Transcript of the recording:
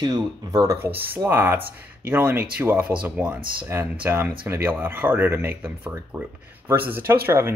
Two vertical slots, you can only make two waffles at once, and it's going to be a lot harder to make them for a group. Versus a toaster oven,